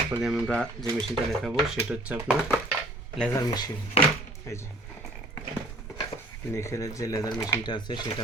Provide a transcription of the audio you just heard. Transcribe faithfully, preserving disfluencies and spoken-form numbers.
ফলে আমরা যে মেশিনটা দেখাবো সেটা হচ্ছে আপনার লেজার মেশিন। এই যে নিখেলের যে লেজার মেশিনটা আছে সেটা।